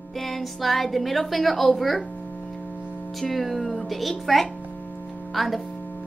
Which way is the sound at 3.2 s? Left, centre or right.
Centre.